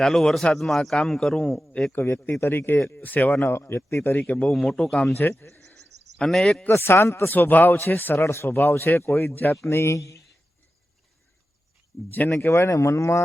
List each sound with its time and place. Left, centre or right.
0.0 s a man's voice: centre
1.9 s speech: left
3.4 s speech: left
4.2 s a man's voice: left
4.4 s a man's voice: centre
5.4 s speech: left
5.6 s bird: centre
6.7 s speech: left
7.3 s speech: left
8.2 s speech: left
8.4 s speech: left
9.6 s speech: left
12.5 s speech: left